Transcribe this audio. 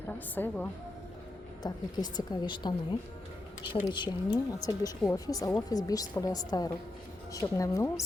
Красиво. Так, якісь цікаві штани. Широченні, а це більш офіс, а офіс більш з поліестеру. Щоб не в нос.